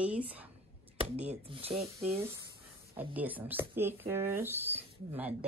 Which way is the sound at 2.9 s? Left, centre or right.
Centre.